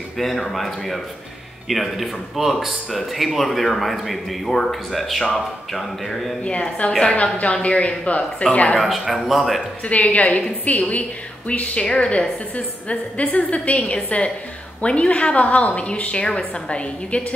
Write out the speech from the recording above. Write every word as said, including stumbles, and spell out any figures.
Been. It reminds me of, you know, the different books. The table over there reminds me of New York because that shop, John Derian. yeah. Yes, I was talking about the John Derian book. So yeah. oh my gosh, I love it. So there you go. You can see we we share this. This is this this is the thing, is that when you have a home that you share with somebody, you get to